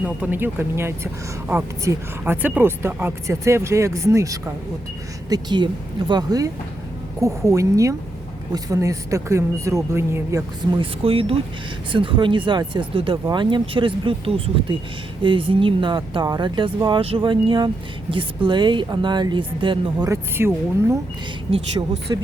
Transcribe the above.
Понеділка міняються акції. А це просто акція, це вже як знижка. От такі ваги кухонні. Ось вони з таким зроблені, як з мискою йдуть. Синхронізація з додаванням через Bluetooth. Ух ти, знімна тара для зважування, дисплей, аналіз денного раціону. Нічого собі.